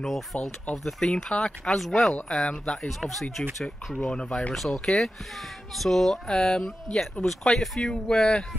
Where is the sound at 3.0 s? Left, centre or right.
Centre.